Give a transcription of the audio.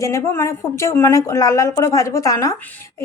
নেবো, মানে খুব যে মানে লাল লাল করে ভাজবো তা না।